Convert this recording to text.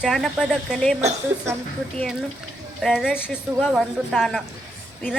ಜಾನಪದ ಕಲೆ ಮತ್ತು ಸಂಸ್ಕೃತಿಯನ್ನು ಪ್ರದರ್ಶಿಸುವ ಒಂದು ತಾಣ.